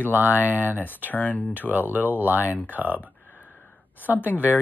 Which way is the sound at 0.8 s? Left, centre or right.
Left.